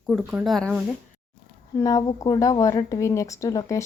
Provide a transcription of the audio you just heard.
ಕುಡ್ಕೊಂಡು ಆರಾಮಾಗಿ ನಾವು ಕೂಡ ಹೊರಟ್ವಿ ನೆಕ್ಸ್ಟು.